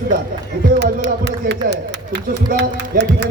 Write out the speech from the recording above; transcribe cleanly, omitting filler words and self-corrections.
सुद्धा इथे वाजवायला आपणच यायचं आहे. तुमचं सुद्धा या ठिकाणी.